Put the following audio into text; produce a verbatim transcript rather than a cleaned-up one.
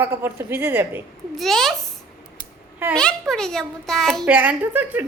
কাপড় তো ভিজে যাবে। ড্রেস। হ্যাঁ। প্যান্ট পরে যাবো তাই। প্যান্টও তো একটা।